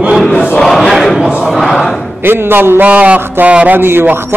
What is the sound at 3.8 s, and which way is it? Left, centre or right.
Speech, right.